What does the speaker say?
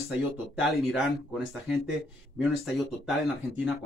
Estallido total en Irán con esta gente, viene un estallido total en Argentina.